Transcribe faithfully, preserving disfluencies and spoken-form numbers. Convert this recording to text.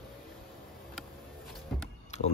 Little